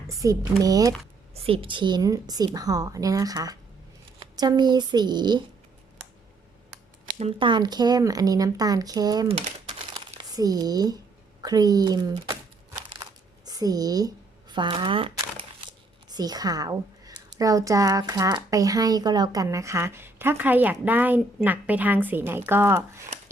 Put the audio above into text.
10 เมตร 10 ชิ้น 10 ห่อเนี่ยนะคะ จะมีสี น้ำตาลเข้ม อันนี้น้ำตาลเข้ม สีครีม สีฟ้า สีขาว เราจะคละไปให้ก็แล้วกันนะคะ ถ้าใครอยากได้หนักไปทางสีไหนก็